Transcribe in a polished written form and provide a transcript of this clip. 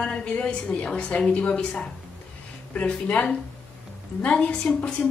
El video diciendo ya voy a saber mi tipo de pisada. Pero al final nadie es 100%